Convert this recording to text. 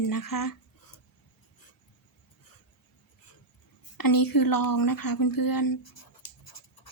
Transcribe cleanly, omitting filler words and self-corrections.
นะคะ อันนี้คือรองนะคะเพื่อนๆ